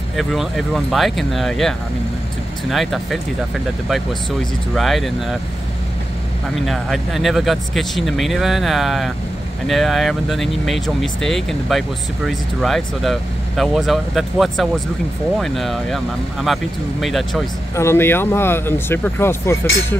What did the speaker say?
Everyone bike, and yeah, I mean, tonight I felt it. I felt that the bike was so easy to ride, and I mean, I never got sketchy in the main event. I haven't done any major mistake, and the bike was super easy to ride. So that's what I was looking for, and yeah, I'm happy to make that choice. And on the Yamaha and Supercross 450.